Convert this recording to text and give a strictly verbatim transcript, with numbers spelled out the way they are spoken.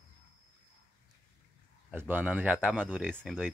As bananas já tá amadurecendo aí.